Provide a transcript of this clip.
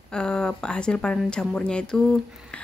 Hasil panen jamurnya itu.